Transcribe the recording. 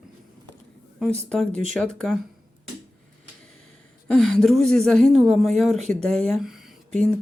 Ось так, дівчатка. Друзі, загинула моя орхідея Pink.